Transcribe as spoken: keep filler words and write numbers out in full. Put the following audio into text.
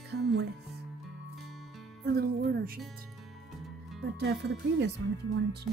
Come with a little order sheet. But uh, for the previous one, if you wanted to